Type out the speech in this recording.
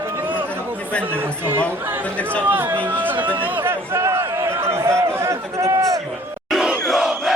Obywatelów nie będę głosował, będę chciał to zmienić i będę chciał przeprosić obywateli za to, że do tego dopuściłem.